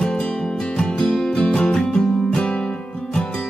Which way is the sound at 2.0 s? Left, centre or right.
Left.